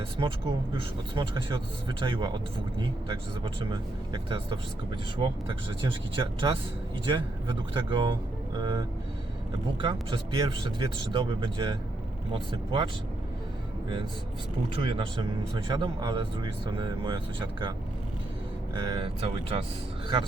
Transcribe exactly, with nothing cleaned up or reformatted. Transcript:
Smoczku już od smoczka się odzwyczaiła od dwóch dni, także zobaczymy, jak teraz to wszystko będzie szło. Także ciężki czas idzie według tego e-booka. Przez pierwsze dwie trzy doby będzie mocny płacz, więc współczuję naszym sąsiadom, ale z drugiej strony moja sąsiadka e, cały czas.